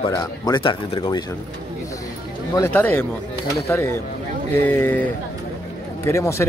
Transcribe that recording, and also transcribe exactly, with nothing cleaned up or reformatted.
Para molestar, entre comillas, ¿no? Molestaremos, molestaremos. Eh, queremos ser